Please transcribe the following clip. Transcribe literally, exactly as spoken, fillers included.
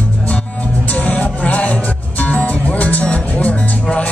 Damn right, worked hard, worked right.